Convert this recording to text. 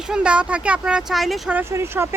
দেওয়া থাকে, আপনারা চাইলে সরাসরি শপে।